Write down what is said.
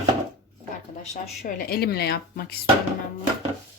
Arkadaşlar, şöyle elimle yapmak istiyorum ben bunu.